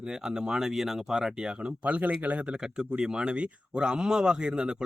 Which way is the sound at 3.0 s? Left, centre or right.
Centre.